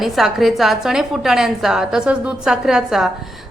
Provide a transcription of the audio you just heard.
आणि साखरेचा, चणे फुटाण्यांचा, तसंच दूध साखरेचा.